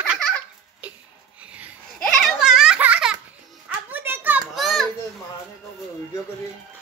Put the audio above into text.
अब्बू देखो, अब्बू। मारे को वीडियो करिए।